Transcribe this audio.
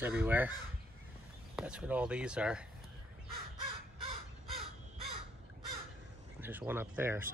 Everywhere. That's what all these are. There's one up there.